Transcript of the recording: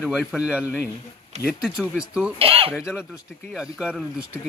వైఫల్యాల్ని ఎత్తి చూపిస్తూ ప్రజల దృష్టికి, అధికారుల దృష్టికి.